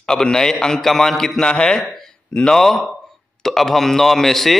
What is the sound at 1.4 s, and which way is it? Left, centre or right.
Speech, centre.